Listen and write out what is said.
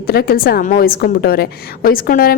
ಈ ಥರ ಕೆಲಸ ನಮ್ಮ ವಹಿಸ್ಕೊಂಡ್ಬಿಟ್ಟವ್ರೆ.